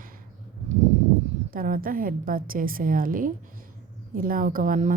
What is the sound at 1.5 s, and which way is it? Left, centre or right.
Speech, right.